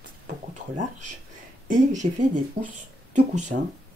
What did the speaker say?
beaucoup trop large. Et j'ai fait des housses de coussins.